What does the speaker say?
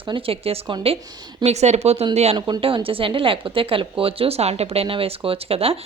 Check చేసుకోండి. మీకు సరిపోతుంది అనుకుంటే ఉంచేసేయండి, లేకపోతే కలుపుకోవచ్చు. సాల్ట్ ఎప్పుడైనా వేసుకోవచ్చు కదా.